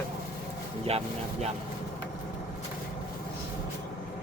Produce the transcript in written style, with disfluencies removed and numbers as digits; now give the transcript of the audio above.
ยำนะครับยำ